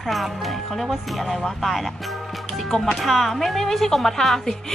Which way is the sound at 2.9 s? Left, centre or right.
Centre.